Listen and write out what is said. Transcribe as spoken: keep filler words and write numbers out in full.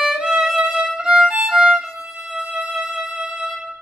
(no speech)